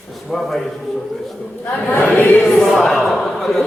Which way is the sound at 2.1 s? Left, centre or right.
Left.